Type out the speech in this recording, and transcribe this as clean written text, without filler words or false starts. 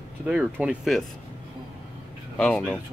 Today or 25th? I don't know.